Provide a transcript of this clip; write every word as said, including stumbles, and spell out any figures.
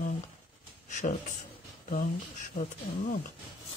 Long, short, long, short, and long.